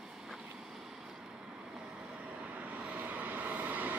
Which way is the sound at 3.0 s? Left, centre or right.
Right.